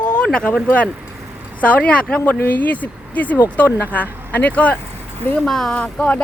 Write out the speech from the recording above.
นนะคะเพื่อนๆ เสาที่หักทั้งหมดมี20 26 ต้นนะคะ อันนี้ก็รื้อมาก็